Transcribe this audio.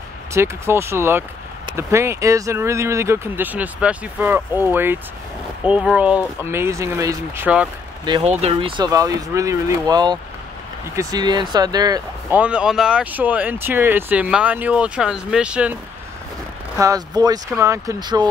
Take a closer look. The paint is in really, really good condition, especially for 08. Overall, amazing, amazing truck. They hold their resale values really, really well. You can see the inside there. On the actual interior, it's a manual transmission. Has voice command control.